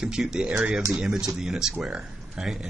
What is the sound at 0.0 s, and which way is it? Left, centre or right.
Speech, centre.